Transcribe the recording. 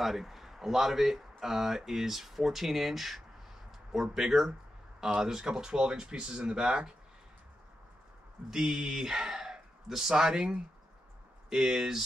Siding. A lot of it is 14-inch or bigger. There's a couple 12-inch pieces in the back. The siding is